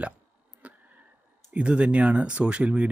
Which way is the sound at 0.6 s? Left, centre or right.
Right.